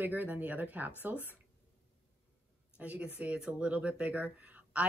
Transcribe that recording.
Bigger than the other capsules. As you can see, it's a little bit bigger. I